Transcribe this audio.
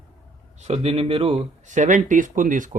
So దీన్ని మీరు 7 tea spoon తీసుకోండి.